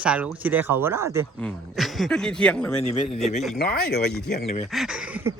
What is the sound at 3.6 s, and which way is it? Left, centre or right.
Speech, left.